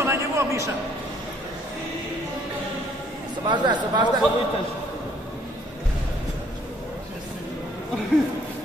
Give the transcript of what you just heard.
На него, Миша. Освобождай, освобождай.